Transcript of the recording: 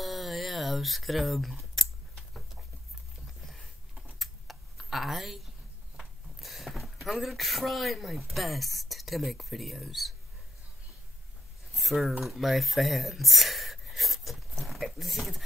Yeah, I'm gonna try my best to make videos for my fans.